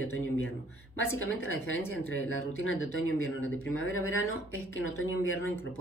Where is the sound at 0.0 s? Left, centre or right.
Left.